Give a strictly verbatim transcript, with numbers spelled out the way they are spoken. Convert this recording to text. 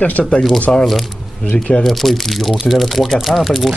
Quand j'étais de ta grosseur, là, j'écœurais pas les plus gros. Tu sais, j'avais trois quatre ans, ta grosseur.